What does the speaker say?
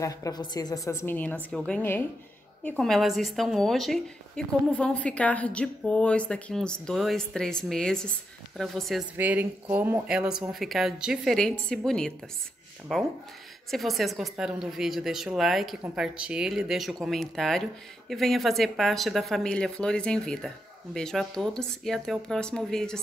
Para vocês essas meninas que eu ganhei e como elas estão hoje e como vão ficar depois, daqui uns 2, 3 meses, para vocês verem como elas vão ficar diferentes e bonitas, tá bom? Se vocês gostaram do vídeo, deixa o like, compartilhe, deixa o comentário e venha fazer parte da família Flores em Vida. Um beijo a todos e até o próximo vídeo.